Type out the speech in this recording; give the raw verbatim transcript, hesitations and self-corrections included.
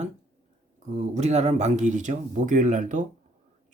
그 우리나라는 만기일이죠. 목요일 날도.